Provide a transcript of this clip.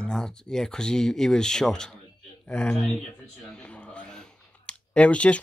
Yeah, because he was shot. And it was just